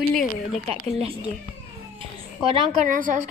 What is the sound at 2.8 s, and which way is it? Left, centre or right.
Speech, right.